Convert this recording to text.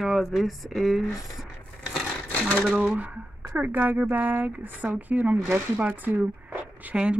Y'all, this is my little Kurt Geiger bag. It's so cute. I'm definitely about to change.